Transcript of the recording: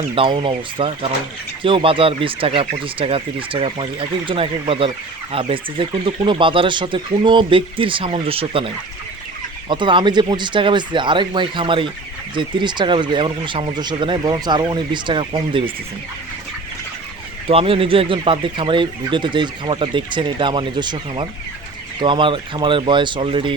Down অবস্থা, কারণ কেউ বাজার 20 টাকা, 25 টাকা, 30 টাকা, 35, এক একজন এক এক বাজার বেচতেছে, কিন্তু কোনো বাজারের সাথে কোনো ব্যক্তির সামঞ্জস্যতা নেই। অর্থাৎ আমি যে 25 টাকা বেচছি, আরেক ভাই খামারি যে 30 টাকা বেচবে, এমন কোনো সামঞ্জস্যতা নেই, বরঞ্চ আরও উনি 20 টাকা কম দিয়ে বেচতেছেন। তো আমিও নিজেও একজন প্রান্তিক খামারি। ভিডিওতে যেই খামারটা দেখছেন এটা আমার নিজস্ব খামার। তো আমার খামারের বয়স অলরেডি।